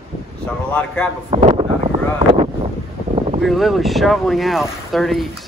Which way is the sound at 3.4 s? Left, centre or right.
Centre.